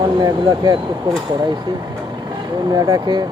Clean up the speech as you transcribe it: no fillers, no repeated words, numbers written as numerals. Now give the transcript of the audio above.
মেয়েগুলোকে একটু করে সরাইছি। ওই মেয়েটাকে।